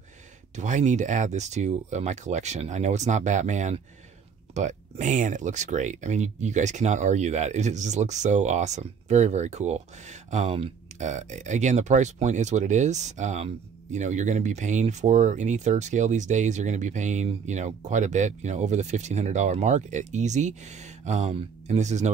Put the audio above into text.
Do I need to add this to my collection? I know it's not Batman, but man, it looks great. I mean, you guys cannot argue that. It just looks so awesome. Very, very cool. Again, the price point is what it is. You know, you're going to be paying for any third scale these days. You're going to be paying, you know, quite a bit, you know, over the $1,500 mark, easy. And this is no